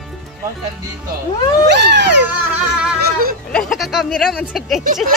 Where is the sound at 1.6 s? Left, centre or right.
Right.